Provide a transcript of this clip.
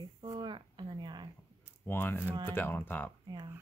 4, and then yeah. 1, and then put that one on top. Yeah.